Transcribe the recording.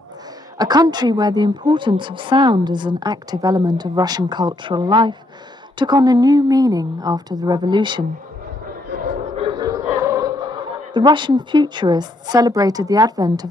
A country where the importance of sound as an active element of Russian cultural life took on a new meaning after the revolution. The Russian futurists celebrated the advent of